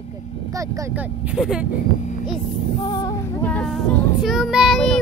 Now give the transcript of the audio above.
Good, good, good. It's too many.